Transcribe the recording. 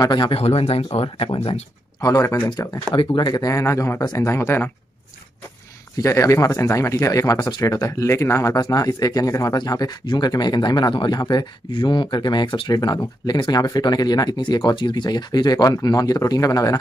हमारे पास यहाँ पे होलो एंजाइम्स और apo enzymes. Hollow और एपो एंजाइम्स क्या होते हैं? अब एक पूरा क्या कहते हैं ना, जो हमारे पास एंजाइम होता है ना, ठीक है, अब एक हमारे पास एंजाइम है, ठीक है, एक हमारे पास सबस्ट्रेट होता है, लेकिन ना हमारे पास ना इस एक, यानी अगर हमारे पास यहाँ पे यूं करके मैं एक एंजाइम बना दूं और यहाँ पे यूं करके मैं एक सबस्ट्रेट बना दूं, लेकिन इसको यहाँ पे फिट होने के लिए ना इतनी सी एक और चीज़ भी चाहिए। तो ये जो एक और नॉन, ये तो प्रोटीन का बना हुआ है ना।